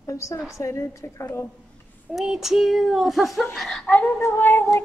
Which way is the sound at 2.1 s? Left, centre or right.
Centre.